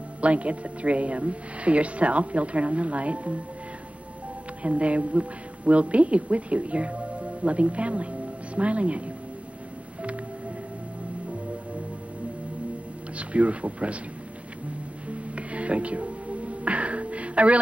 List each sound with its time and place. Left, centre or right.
0.2 s speech: right
4.6 s speech: right
13.2 s speech: right
15.0 s music: right